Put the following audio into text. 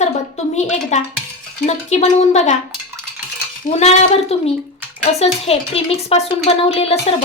सरबत तुम्ही एकदा नक्की बनवून बघा. उन्हाळाभर तुम्ही असंच हे प्रीमिक्सपासून बनवलेलं सरबत.